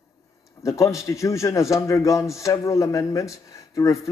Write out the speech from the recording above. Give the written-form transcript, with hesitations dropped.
The Constitution has undergone several amendments to reflect